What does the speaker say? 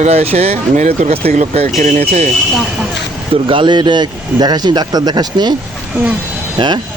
এরা এসে মেরে তোর কাছ থেকে এগুলো কেড়ে নিয়েছে। তোর গালে এটা দেখাসনি, ডাক্তার দেখাসনি? না। হ্যাঁ।